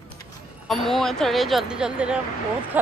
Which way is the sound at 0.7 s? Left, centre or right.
Centre.